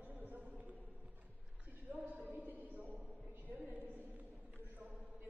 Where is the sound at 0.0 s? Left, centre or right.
Right.